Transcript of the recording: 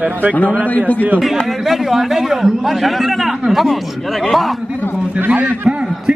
Perfecto, gracias, tío. Al medio, al medio. Vamos, va. Cuando termine.